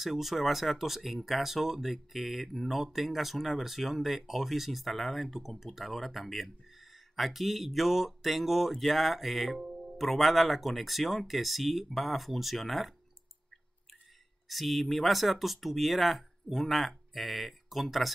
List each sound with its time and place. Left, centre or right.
0.0 s speech: centre
9.6 s music: right
9.9 s speech: centre
14.5 s speech: centre